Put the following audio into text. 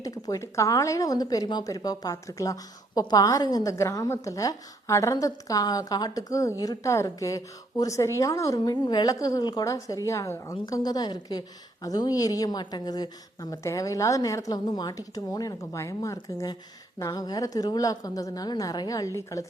வீட்டுக்கு போயிட்டு காலையில் வந்து பெரியம்மா பெரியப்பாவை பார்த்துருக்கலாம். இப்போ பாருங்கள், இந்த கிராமத்தில் அடர்ந்த காட்டுக்கும் இருட்டாக இருக்குது. ஒரு சரியான ஒரு மின் விளக்குகள் கூட சரியாக அங்கங்கே தான் இருக்குது. அதுவும் எரிய மாட்டேங்குது. நம்ம தேவையில்லாத நேரத்தில் வந்து மாட்டிக்கிட்டோமோன்னு எனக்கு பயமாக இருக்குங்க. நான் வேறு திருவிழாக்கு வந்ததுனால நிறைய அள்ளி கழுத்து.